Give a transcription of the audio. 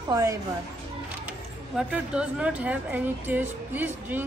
Forever. Water does not have any taste. Please drink.